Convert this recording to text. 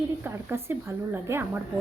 কার কাছে ভালো লাগে? আমার।